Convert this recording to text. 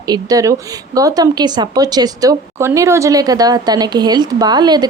ఇద్దరు గౌతమ్కి సపోర్ట్ చేస్తూ, కొన్ని రోజులే కదా, తనకి హెల్త్ బాగాలేదు.